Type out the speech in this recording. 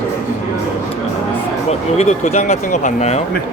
알겠습니다. 뭐, 여기도 도장 같은 거 받나요? 네.